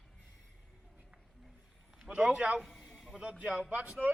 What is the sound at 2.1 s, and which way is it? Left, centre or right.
Speech, right.